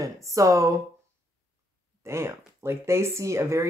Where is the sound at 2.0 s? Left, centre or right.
Right.